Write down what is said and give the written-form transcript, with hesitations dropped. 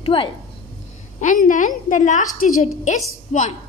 12. And then the last digit is 1.